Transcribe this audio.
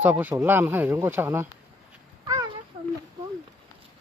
Txog puag saum laj mas haj yam zoo nkauj tshaj qhov no.